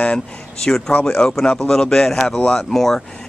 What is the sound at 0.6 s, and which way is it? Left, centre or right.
A man's voice, centre.